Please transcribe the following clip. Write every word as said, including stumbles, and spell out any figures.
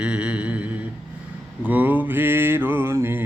গভীর।